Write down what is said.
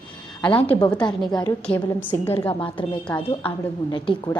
అలాంటి భవతారిణి గారు కేవలం సింగర్గా మాత్రమే కాదు, ఆవిడ నటి కూడా.